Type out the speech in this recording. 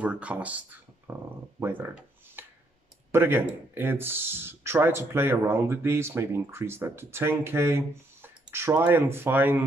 Overcast weather. But again, it's try to play around with these, maybe increase that to 10K. Try and find